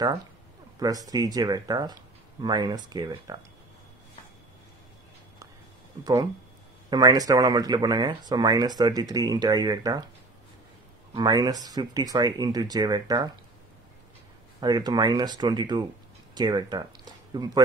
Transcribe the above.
Plus 3j vector minus k vector. இப்போ இந்த minus டேர்மெல்லாம் multiply பண்ணுங்க. So minus 33 into I vector minus 55 into j vector, அதுக்கடுத்து minus 22 K vector. இப்போ.